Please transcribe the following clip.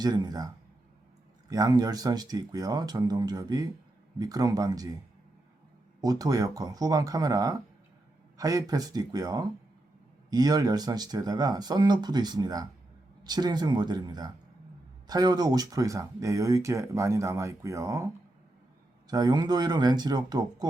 디젤입니다. 양열선 시트 있고요. 전동접이, 미끄럼 방지, 오토 에어컨, 후방 카메라, 하이패스도 있고요. 2열 열선 시트에다가 썬루프도 있습니다. 7인승 모델입니다. 타이어도 50% 이상, 네, 여유있게 많이 남아 있고요. 자, 용도 이력 렌트 이력도 없고.